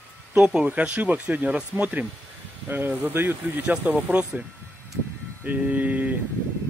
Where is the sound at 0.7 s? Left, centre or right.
Right.